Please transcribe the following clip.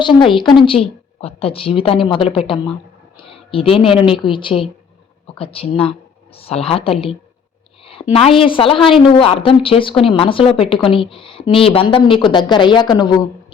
సంతోషంగా ఇక నుంచి కొత్త జీవితాన్ని మొదలుపెట్టమ్మా. ఇదే నేను నీకు ఇచ్చే ఒక చిన్న సలహా తల్లి. నా ఈ సలహాని నువ్వు అర్థం చేసుకుని మనసులో పెట్టుకుని నీ బంధం నీకు దగ్గరయ్యాక నువ్వు.